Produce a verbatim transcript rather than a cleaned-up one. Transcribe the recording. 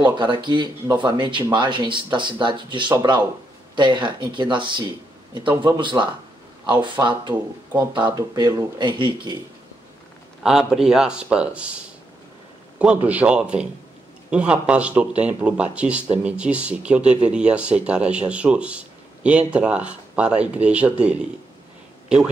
Colocar aqui novamente imagens da cidade de Sobral, terra em que nasci. Então vamos lá, ao fato contado pelo Henrique. Abre aspas. Quando jovem, um rapaz do Templo Batista me disse que eu deveria aceitar a Jesus e entrar para a igreja dele. Eu